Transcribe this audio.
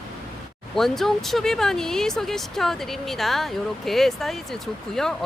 원종 추비바니 소개시켜 드립니다. 이렇게 사이즈 좋고요.